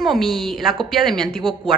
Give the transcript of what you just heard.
Como la copia de mi antiguo cuarto.